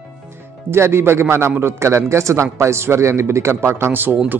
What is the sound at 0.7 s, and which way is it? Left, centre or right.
A man's voice, right.